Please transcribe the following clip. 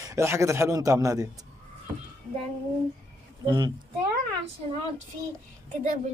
إيه الحاجات الحلوة اللي انت عاملاها ديت؟ ده بتاع عشان اقعد فيه كده.